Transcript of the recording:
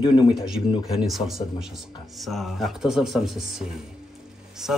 Wenni umi teɛjib nnukha-nni n ṣṣalṣa d maca s-qqaren. Ṣafi. Aqa-t ṣṣalṣa-nnes a ssi.